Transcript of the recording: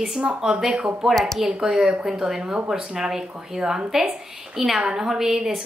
Os dejo por aquí el código de descuento de nuevo por si no lo habéis cogido antes. Y nada, no os olvidéis de